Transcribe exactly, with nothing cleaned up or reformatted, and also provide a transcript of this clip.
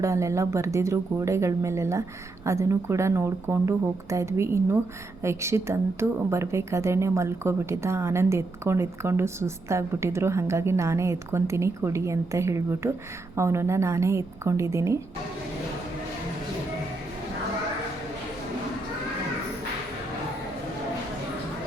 ಅಲ್ಲೆಲ್ಲ ಬರೆದಿದ್ರು ಗೋಡೆಗಳ ಮೇಲೆಲ್ಲ, ಅದನ್ನು ಕೂಡ ನೋಡಿಕೊಂಡು ಹೋಗ್ತಾ ಇದ್ವಿ. ಇನ್ನು ಯಕ್ಷಿತ್ ಅಂತೂ ಬರಬೇಕಾದ್ರೇ ಮಲ್ಕೊಬಿಟ್ಟಿದ್ದ. ಆನಂದ್ ಎತ್ಕೊಂಡು ಎತ್ಕೊಂಡು ಸುಸ್ತಾಗ್ಬಿಟ್ಟಿದ್ರು. ಹಾಗಾಗಿ ನಾನೇ ಎತ್ಕೊತೀನಿ ಕೊಡಿ ಅಂತ ಹೇಳ್ಬಿಟ್ಟು ಅವನನ್ನು ನಾನೇ ಎತ್ಕೊಂಡಿದ್ದೀನಿ.